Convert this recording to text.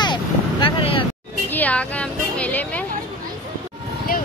ये आ गए हम लोग मेले में।